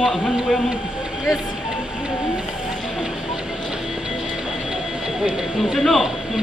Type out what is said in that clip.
Yes. No.